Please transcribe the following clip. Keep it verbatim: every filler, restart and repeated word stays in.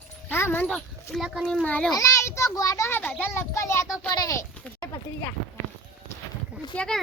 હા, મન તો પેલા કને માર્યો. અલા, એ તો ગોડો હે, બધા લપકા લેતો પડે હે. પથરી જા. તું કે.